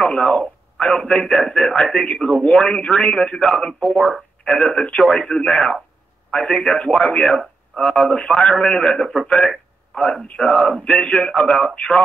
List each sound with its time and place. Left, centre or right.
0.0 s speech: centre
1.4 s a man's voice: centre
3.8 s speech: centre
4.5 s a man's voice: centre
10.3 s a man's voice: centre